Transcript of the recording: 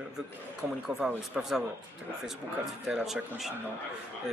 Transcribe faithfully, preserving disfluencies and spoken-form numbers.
komunikowały, sprawdzały tego Facebooka, Twittera czy jakąś inną.